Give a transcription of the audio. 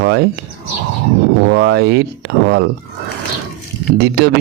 হয় হোয়াইট হল। দ্বিতীয়।